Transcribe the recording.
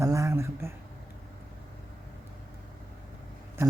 ด้านล่างนะครับ ด้าน